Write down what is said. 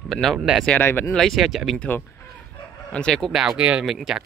Nó để xe đây vẫn lấy xe chạy bình thường. Con xe Quốc Đào kia mình cũng chả.